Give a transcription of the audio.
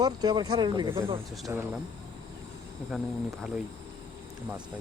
তুই আবার খারাপ আপনাদের দেখানোর চেষ্টা করলাম। এখানে উনি ভালোই মাছ পাই।